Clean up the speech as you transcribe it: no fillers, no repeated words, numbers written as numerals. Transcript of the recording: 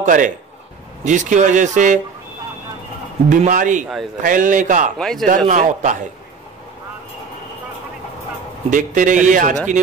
करें, जिसकी वजह से बीमारी फैलने का डर ना होता है। देखते रहिए आज की।